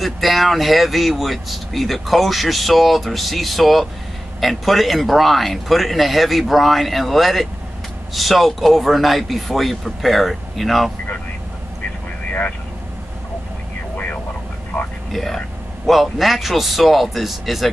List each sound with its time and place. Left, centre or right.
0.0 s speech: centre
12.3 s vehicle: left
15.1 s speech: centre